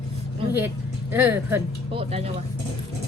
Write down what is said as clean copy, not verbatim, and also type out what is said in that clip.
เฮ็ด เออ เพิ่น โพดได้ยังวะ